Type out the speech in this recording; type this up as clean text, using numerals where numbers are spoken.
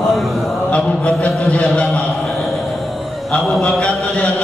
अबू बकर तुझे अल्लाह माफ करे, अबू बकर तुझे।